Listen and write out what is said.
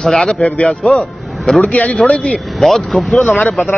सजा के फेंक दिया उसको। रुड़की ऐसी थोड़ी थी, बहुत खूबसूरत हमारे।